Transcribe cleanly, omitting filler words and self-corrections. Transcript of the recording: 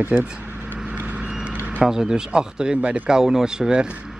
Het. Gaan ze dus achterin bij de Kouwenoordseweg.